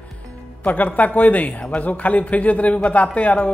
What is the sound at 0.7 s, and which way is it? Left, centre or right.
A man's voice, left.